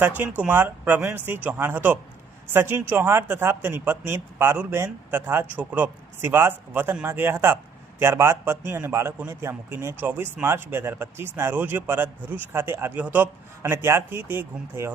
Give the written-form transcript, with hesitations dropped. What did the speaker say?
સચિન કુમાર પ્રવીણસિંહ ચૌહાણ હતો. સચિન ચૌહાણ તથા તેની પત્ની પારુલબેન તથા છોકરો સિવાસ વતનમાં ગયા હતા. ત્યારબાદ પત્ની અને બાળકોને ત્યાં મૂકીને 24 માર્ચ 2025ના રોજ પરત ભરૂચ ખાતે આવ્યો હતો અને ત્યારથી તે ગુમ થયો.